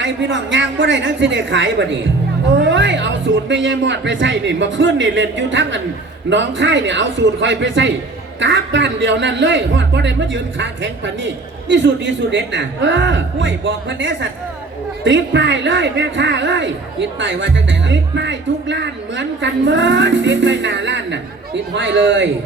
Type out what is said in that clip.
พี่น้องย่างบ่ได้นังสิได้ขายบ่นี่ โอ้ย เอาสูตรแม่ยายมอดไปใส่นี่เมื่อคืนนี่เล่นอยู่ทั้งอันหนองคายเนี่ยเอาสูตรคอยไปใส่กลับบ้านเดียวนั่นเลยฮอดบ่ได้มายืนขาแข็งปานนี้ นี่สูตรดีสูตรเด็ดนะ เออ ห้วยบอกเพิ่นแหน่สัตว์ ติดป้ายเลยแม่ค้าเอ้ย ติดป้ายว่าจังไดล่ะ ติดป้ายทุกร้านเหมือนกันเมิดติดไปหน้าร้านน่ะ ติดห้อยเลย